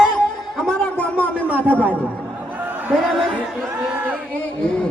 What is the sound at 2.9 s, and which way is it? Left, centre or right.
Speech, centre.